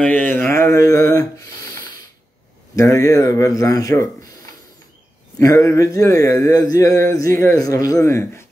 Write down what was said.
Maxaa la yidhahdaa? Dalagyada bardaansho waa la bedelayaa, tii kale isqabsanaya.